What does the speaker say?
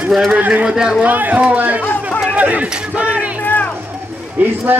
Leveraging with that long poleaxe. He's